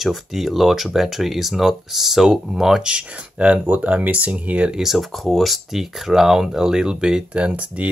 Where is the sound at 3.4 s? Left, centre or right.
Right.